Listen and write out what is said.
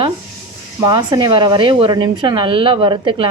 வாசனை வர வரையும் ஒரு நிமிஷம் நல்லா வறுத்துக்கலாம்.